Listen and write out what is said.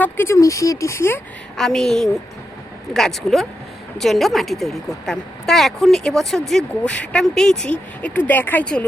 সব কিছু মিশিয়ে টিশিয়ে আমি গাছগুলোর জন্য মাটি তৈরি করতাম। তা এখন এবছর যে গোবর সারটা আমি পেয়েছি একটু দেখাই চলুন।